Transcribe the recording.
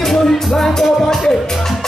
Like over there.